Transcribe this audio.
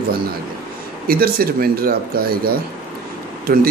1 आ गया। इधर से रिमाइंडर आपका आएगा 20।